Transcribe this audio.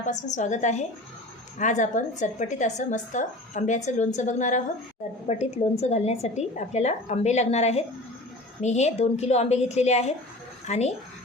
पासून स्वागत आहे. आज आपण चटपटीत असं मस्त आंब्याचं लोणचं बघणार आहोत. चटपटीत लोणचं घालण्यासाठी आपल्याला आंबे लागणार आहेत. मी हे 2 किलो आंबे घेतलेले आहेत आणि